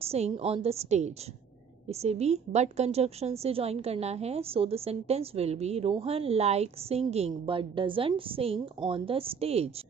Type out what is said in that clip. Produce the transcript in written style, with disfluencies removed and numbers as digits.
Sing on the stage. इसे भी but conjunction से join करना है। So the sentence will be Rohan like singing but doesn't sing on the stage.